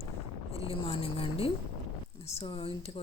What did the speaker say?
Early morning అండి. So ఇంటికి.